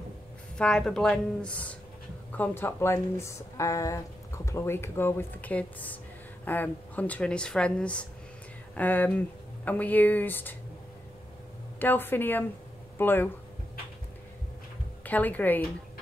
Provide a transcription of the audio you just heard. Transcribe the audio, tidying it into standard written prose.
Fibre blends, Combtop blends, a couple of weeks ago with the kids, Hunter and his friends, and we used Delphinium Blue, Kelly Green